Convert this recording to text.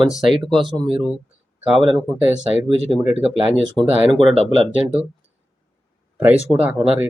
మంచి సైట్ కోసం మీరు కావాలనుకుంటే సైట్ విజిట్ ఇమీడియట్గా ప్లాన్ చేసుకుంటే ఆయన కూడా డబ్బులు అర్జెంటు, ప్రైస్ కూడా అక్కడ ఉన్న రేట్.